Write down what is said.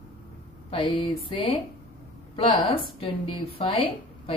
Paise plus 25.